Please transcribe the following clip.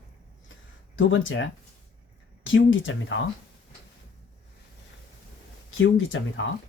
두 번째, 기운기자입니다. 기운기자입니다.